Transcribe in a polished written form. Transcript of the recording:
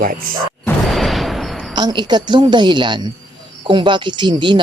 Gods. Ang ikatlong dahilan kung bakit hindi